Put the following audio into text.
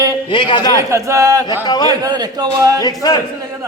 1000. 1000. 51. 1051. 61. 61.